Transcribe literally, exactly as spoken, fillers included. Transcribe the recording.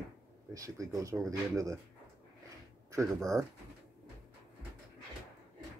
Basically goes over the end of the trigger bar.